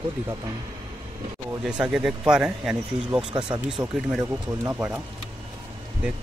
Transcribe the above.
दिखाता हूँ। तो जैसा कि देख पा रहे हैं, यानी फ्यूज बॉक्स का सभी सॉकेट मेरे को खोलना पड़ा। देख।